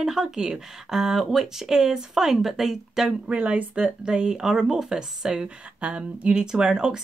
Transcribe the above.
and hug you, which is fine, but they don't realise that they are amorphous. So you need to wear an